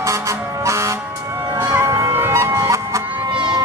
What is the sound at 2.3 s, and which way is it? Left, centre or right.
Music, right.